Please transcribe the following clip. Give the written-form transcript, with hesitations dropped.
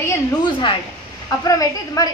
Loose hand. அப்புறமேட்டு இது மாதிரி.